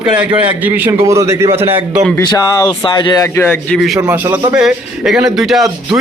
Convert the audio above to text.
একজন এক্সিবিশন কবুতর দেখতে পাচ্ছেন, একদম বিশাল সাইজের একজন এক্সিবিশন মাশাআল্লাহ। তবে এখানে দুইটা দুই